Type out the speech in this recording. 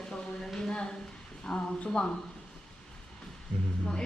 그리고 여기는 주방.